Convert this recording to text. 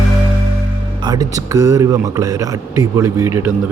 അടിച്ച് കയറിവ മക്കളെ, ഒരു അടിപൊളി വീഡിയോ ഇട്ട്.